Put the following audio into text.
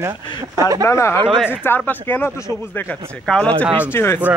আর না না, আমি বলছি চারপাশ কেন এত সবুজ দেখাচ্ছে, কারণ হচ্ছে বৃষ্টি হয়েছে।